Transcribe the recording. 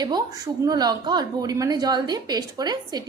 এবং শুকনো লঙ্কা অল্প পরিমাণে জল দিয়ে পেস্ট করে সেটি।